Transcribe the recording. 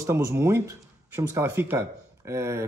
Gostamos muito, achamos que ela fica